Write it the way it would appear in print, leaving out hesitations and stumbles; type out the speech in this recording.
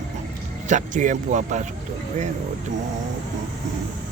Sakto yan pumapasok to. Ayan, o, ito mo.